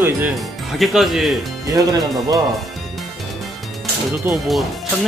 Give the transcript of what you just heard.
이제 가게까지 예약을 해놨나봐. 그래서 또 뭐 찾네.